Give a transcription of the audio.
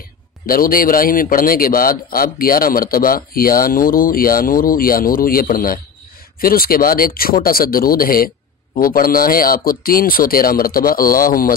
दरूद इब्राहिमी पढ़ने के बाद आप 11 मरतबा या नूरू या नूरू या नूरू ये पढ़ना है। फिर उसके बाद एक छोटा सा दरूद है, वो पढ़ना है आपको 313 मरतबा। अल्लाहुम्मा।